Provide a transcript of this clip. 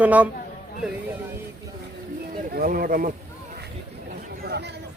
ఉన్నాం. వాళ్ళని కూడా రమ్మను.